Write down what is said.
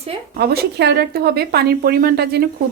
অবশ্যই খেয়াল রাখতে হবে পানির পরিমাণটা যেন খুব